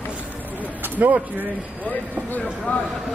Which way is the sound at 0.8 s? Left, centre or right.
Right.